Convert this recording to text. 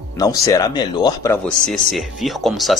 Não será melhor para você servir como sacerdote?